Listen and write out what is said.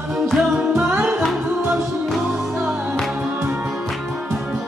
정말 강투 없이 못 살아.